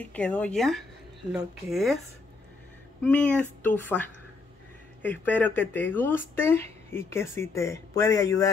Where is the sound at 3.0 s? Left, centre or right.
Centre.